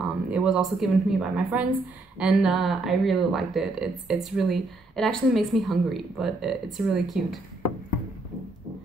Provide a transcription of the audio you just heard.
It was also given to me by my friends, and I really liked it. It actually makes me hungry, but it's really cute.